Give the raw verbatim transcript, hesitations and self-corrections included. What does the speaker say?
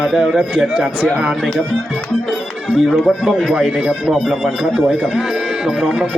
ได้รับเกียรติจากเสียอานนะครับ วีรวัฒน์บ้องไวนะครับมอบรางวัลค่าตัวให้กับน้องๆนักมวย